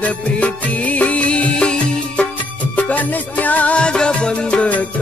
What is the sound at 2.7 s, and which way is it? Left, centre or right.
Music, left.